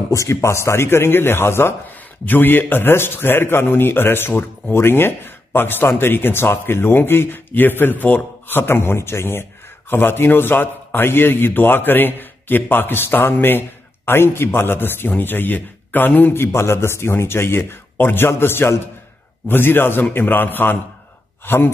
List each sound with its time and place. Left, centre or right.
0.1 s a man's voice: left